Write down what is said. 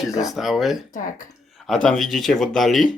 Zostały. Tak. A tam widzicie w oddali?